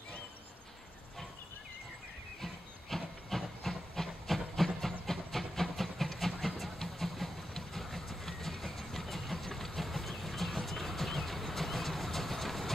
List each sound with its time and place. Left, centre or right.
2.9 s wood: centre
5.6 s vehicle: centre